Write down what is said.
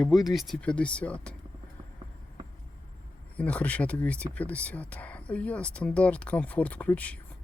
250. І на Хрещатик 250. А я стандарт, комфорт включив.